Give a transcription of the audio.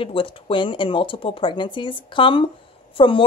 With twin and multiple pregnancies come from more.